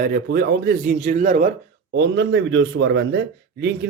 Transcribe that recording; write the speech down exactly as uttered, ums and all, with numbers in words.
Yapılıyor. Ama bir de zincirliler var. Onların da videosu var bende. Linkini